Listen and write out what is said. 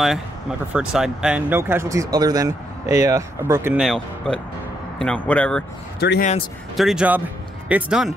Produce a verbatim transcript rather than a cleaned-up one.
My, my preferred side, and no casualties other than a, uh, a broken nail, but you know, whatever. Dirty hands, dirty job, it's done.